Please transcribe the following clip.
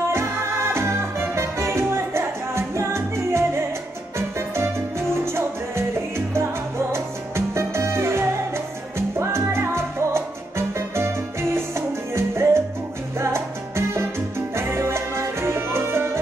Y nuestra caña tiene muchos derivados, tiene su guarapo y su miel de pulga, pero el más rico.